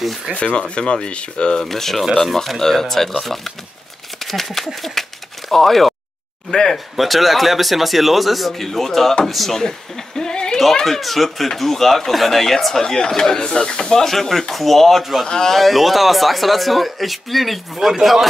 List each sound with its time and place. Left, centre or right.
0.6 s speech: left
1.6 s speech: centre
4.2 s a sound: centre
4.6 s speech: centre
6.5 s speech: centre
7.0 s speech: centre
10.9 s speech: centre
14.0 s speech: centre
15.2 s speech: centre
15.5 s a man's voice: centre